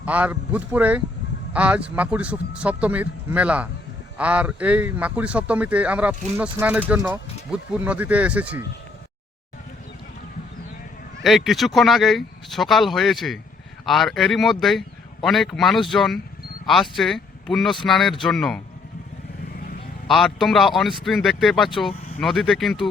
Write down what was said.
আর বুধপুরে আজ মাকুড়ি সপ্তমীর মেলা। আর এই মাকুড়ি সপ্তমীতে আমরা পুণ্য স্নানের জন্য বুধপুর নদীতে এসেছি। এই কিছুক্ষণ আগেই সকাল হয়েছে, আর এরই মধ্যেই অনেক মানুষজন আসছে পুণ্য স্নানের জন্য। আর তোমরা অনস্ক্রিন দেখতেই পাচ্ছ নদীতে কিন্তু।